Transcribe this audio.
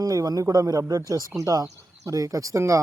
ఇవన్నీ కూడా మీరు అప్డేట్ చేసుకుంటా మరి ఖచ్చితంగా.